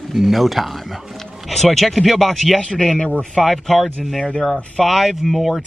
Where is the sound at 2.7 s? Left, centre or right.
Centre.